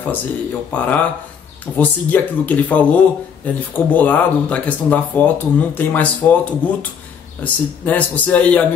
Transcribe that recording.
Fazer eu parar. Eu vou seguir aquilo que ele falou. Ele ficou bolado da questão da foto, não tem mais foto, Guto. Se você aí, amigo.